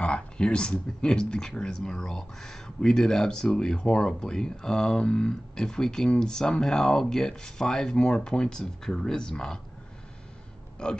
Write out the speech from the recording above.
Here's the charisma roll. We did absolutely horribly. If we can somehow get 5 more points of charisma.